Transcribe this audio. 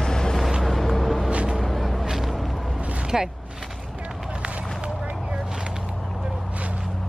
Okay.